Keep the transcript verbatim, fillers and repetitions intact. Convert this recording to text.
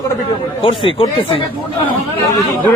করছি, করতেছি।